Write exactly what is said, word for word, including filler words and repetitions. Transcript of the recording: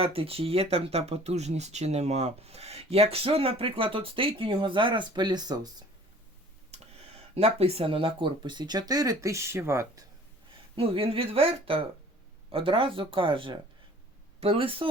Чи є там та потужність, чи нема. Якщо, наприклад, от стоїть у нього зараз пилісос, написано на корпусі чотири тисячі ватт. Ну, він відверто одразу каже, пилисос.